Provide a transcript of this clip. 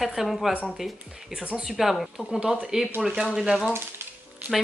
Très très bon pour la santé et ça sent super bon. Trop contente. Et pour le calendrier de l'Avent My